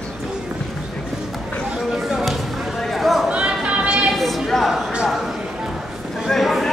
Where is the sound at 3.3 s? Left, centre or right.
Right.